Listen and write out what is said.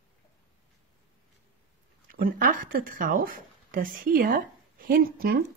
Und achte drauf, dass hier hinten